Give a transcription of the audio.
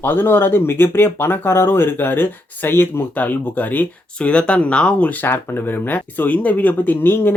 11வது மிகப்பெரிய பணக்காரரும் இருக்காரு சையத் முக்தார் அல் புகாரி. ஸோ இதைத்தான் நான் உங்களுக்கு ஷேர் பண்ண விரும்பினேன். ஸோ இந்த வீடியோ பற்றி நீங்கள் என்ன